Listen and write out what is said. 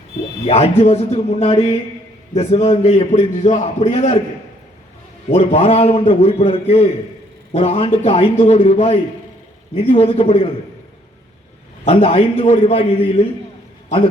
5 வருஷத்துக்கு முன்னாடி இந்த சிவகங்கை எப்படி இருந்துச்சோ அப்படியே தான் இருக்கு. ஒரு பாராளுமன்ற உறுப்பினருக்கு ஒரு ஆண்டுக்கு 5 கோடி ரூபாய் நிதி ஒதுக்கப்படுகிறது. அந்த 5 கோடி ரூபாய் நிதியில் அந்த